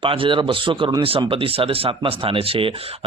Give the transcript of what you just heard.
5200 કરોડની સંપત્તિ સાથે સાતમા સ્થાને છે.